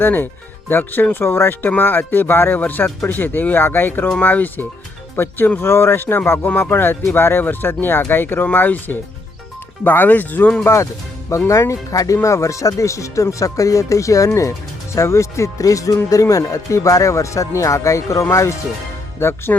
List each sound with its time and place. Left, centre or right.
0.0 s speech: left
10.6 s speech: left